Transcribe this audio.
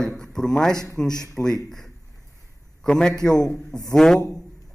Que por mais que me explique como é que eu vou.